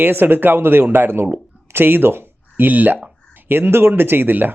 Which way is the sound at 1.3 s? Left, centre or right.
Right.